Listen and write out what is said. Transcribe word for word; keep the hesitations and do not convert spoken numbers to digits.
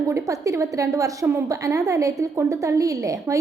കൂടി പത്തിരുപത്തിരണ്ട് വർഷം മുമ്പ് അനാഥാലയത്തിൽ കൊണ്ടു തള്ളിയില്ലേ?